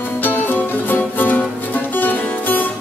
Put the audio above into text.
(no speech)